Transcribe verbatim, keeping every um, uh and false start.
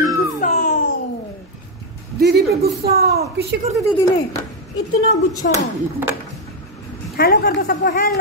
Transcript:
गुस्सा दीदी पे गुस्सा किसी कर दी दीदी ने इतना गुस्सा। हेलो कर दो सबको, हेलो।